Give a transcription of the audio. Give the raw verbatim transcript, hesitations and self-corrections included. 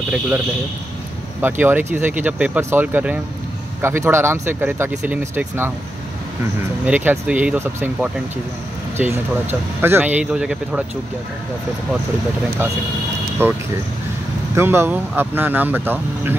Regular रहे। बाकी और एक चीज़ है कि जब पेपर सॉल्व कर रहे हैं काफ़ी थोड़ा आराम से करें ताकि सिली मिस्टेक्स ना हो। तो मेरे ख्याल से तो यही दो सबसे इंपॉर्टेंट चीज़ें हैं जेई में थोड़ा अच्छा। अच्छा। मैं यही दो जगह पे थोड़ा चूक गया था या फिर और थोड़ी बेटर रैंक आ सकती। ओके, तुम बाबू अपना नाम बताओ।